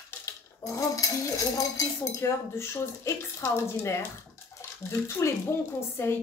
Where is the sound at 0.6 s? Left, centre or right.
Left.